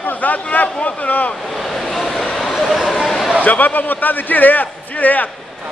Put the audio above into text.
Cruzado não é ponto, não. Já vai pra montada direto, direto.